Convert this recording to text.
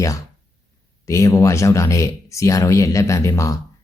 သရဲဘဝရောက်တာနဲ့ဆရာတော်ရဲ့လက်ပံပင်မှာ